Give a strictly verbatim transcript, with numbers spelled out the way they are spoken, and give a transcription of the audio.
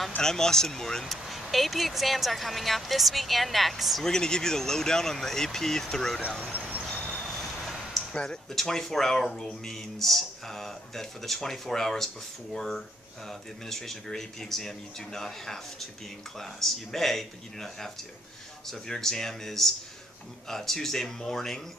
And I'm Austin Morin. A P exams are coming up this week and next. And we're gonna give you the lowdown on the A P Throwdown. The twenty-four hour rule means uh, that for the twenty-four hours before uh, the administration of your A P exam, you do not have to be in class. You may, but you do not have to. So if your exam is uh, Tuesday morning